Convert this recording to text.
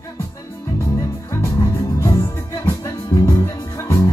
Girls and make them cry. Kiss the girls and make them cry.